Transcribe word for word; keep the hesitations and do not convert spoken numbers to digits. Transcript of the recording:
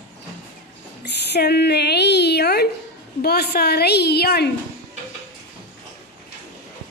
سمعي بصري.